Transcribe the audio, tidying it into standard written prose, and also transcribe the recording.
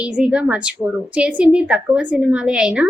ఈజీగా మర్చిపోరు. చేసింది తక్కువ సినిమాలే అయినా.